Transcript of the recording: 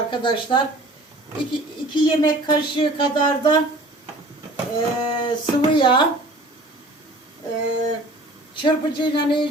Arkadaşlar. 2 yemek kaşığı kadar da sıvı yağ. Çırpıcıyla.